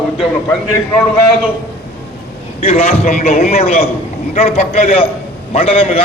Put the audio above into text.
ఉద్యమంలో పనిచేసినోడు కాదు, ఈ రాష్ట్రంలో ఉన్నోడు కాదు, ఉంటాడు పక్క మండలమే.